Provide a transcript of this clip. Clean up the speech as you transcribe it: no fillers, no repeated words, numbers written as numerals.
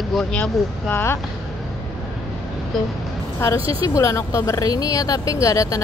Legonya buka. Tuh, harusnya sih bulan Oktober ini ya, tapi nggak ada tanda.